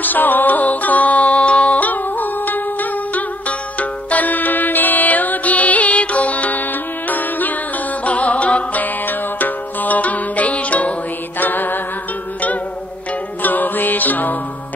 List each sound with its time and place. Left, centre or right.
0.0 s music: left
8.8 s music: left
11.3 s music: left
13.4 s music: left